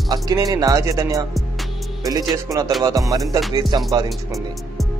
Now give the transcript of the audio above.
అక్కినేని నాగచైతన్య పెళ్లి చేసుకున్న తర్వాత మరింత క్రేజ్ సంపాదించుకుంది.